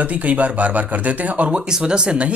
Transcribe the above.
गलती कई बार बार बार कर देते हैं और वो इस वजह से नहीं।